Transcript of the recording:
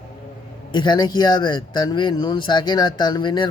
এখানে কি হবে? তানবিন, নুন সাকিন আর তানবিনের।